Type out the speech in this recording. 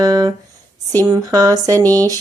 सिंहासने।